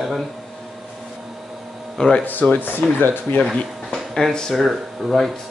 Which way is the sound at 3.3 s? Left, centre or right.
Left.